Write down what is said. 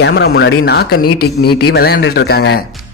Camera முன்னாடி நாக்க நீட்டி நீட்டி விளையாண்டுட்டு இருக்காங்க.